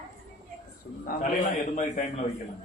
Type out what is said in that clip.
சுண்ணாம்பு தலையெல்லாம் எது மாதிரி டைம்ல வைக்கலாம்?